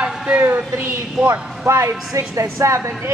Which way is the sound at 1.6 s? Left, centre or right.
Right.